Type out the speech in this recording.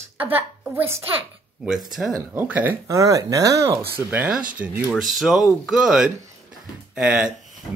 About with 10. With 10. Okay. All right. Now, Sebastian, you are so good at